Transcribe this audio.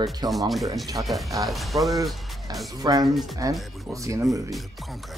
Killmonger and T'Chaka as brothers, as friends, and we'll see in the movie.